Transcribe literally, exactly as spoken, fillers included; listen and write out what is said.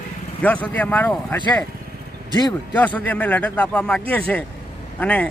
જ્યાં સુધી અમારો હશે જીવ ત્યાં સુધી અમે લડત આપવા માગીએ છીએ અને.